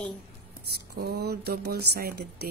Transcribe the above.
It's called double-sided tape.